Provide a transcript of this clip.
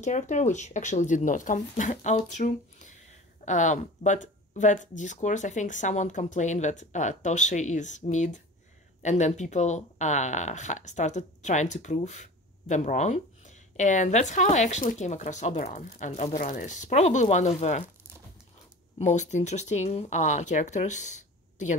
Character, which actually did not come out true. But that discourse, I think someone complained that Toshi is mid, and then people started trying to prove them wrong. And that's how I actually came across Oberon. And Oberon is probably one of the most interesting characters.